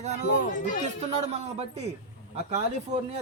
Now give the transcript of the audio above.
దుఃఖిస్తున్నాడు మనల్ని బట్టి. ఆ కాలిఫోర్నియా.